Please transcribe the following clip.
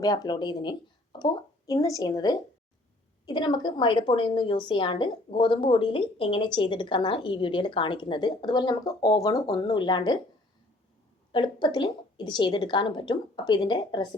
Upload ചെയ്തിന്. അപ്പോൾ ഇന്ന് ചെയ്യുന്നത് ഇത് നമുക്ക് മൈദപ്പൊടിയൊന്നും യൂസ് ചെയ്യാണ്ട് ഗോതമ്പ് പൊടിയിൽ എങ്ങനെ ചെയ്തെടുക്കാമെന്നാണ് ഈ വീഡിയോയിൽ കാണിക്കുന്നത്. അതുപോലെ നമുക്ക് ഓവണും ഒന്നും ഇല്ലാണ്ട് എളുപ്പത്തിൽ ഇത് ചെയ്തെടുക്കാനും പറ്റും. അപ്പോൾ ഇതിന്റെ റെസിപ്പി.